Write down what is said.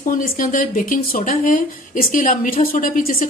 Spoon इसके अंदर baking soda है। इसके अलावा मीठा सोडा भी जिसे